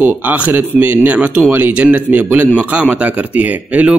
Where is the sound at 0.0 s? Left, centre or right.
Right.